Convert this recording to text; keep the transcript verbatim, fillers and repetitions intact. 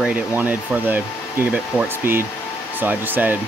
Rate it wanted for the gigabit port speed. So I just said